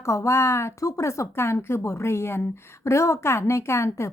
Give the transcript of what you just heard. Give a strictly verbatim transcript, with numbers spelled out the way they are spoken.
ก็ว่าทุกประสบการณ์คือบทเรียน หรือโอกาสในการเติบ